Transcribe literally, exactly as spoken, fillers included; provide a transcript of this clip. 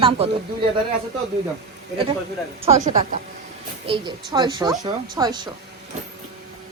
দাম কত? দুই লেদারে আছে তো দুই দাম। এটা ছয়শো টাকা। ছয়শো টাকা। এই যে ছয়শো। ছয়শো। ছয়শো।